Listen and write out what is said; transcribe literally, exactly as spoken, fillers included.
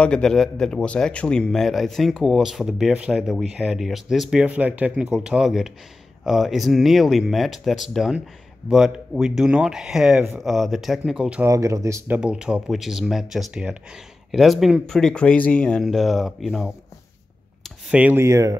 Target that, that was actually met, I think, was for the bear flag that we had here. So this bear flag technical target uh, is nearly met, that's done, but we do not have uh, the technical target of this double top, which is met just yet. It has been pretty crazy and, uh, you know, failure.